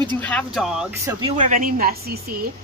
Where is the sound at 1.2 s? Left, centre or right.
Right.